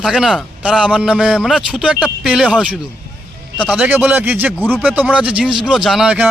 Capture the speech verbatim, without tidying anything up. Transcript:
থাকে না, তারা আমার নামে মানে ছোটো একটা পেলে হয় শুধু। তা তাদেরকে বলে কি যে গ্রুপে তোমরা যে জিনিসগুলো জানা এখানে।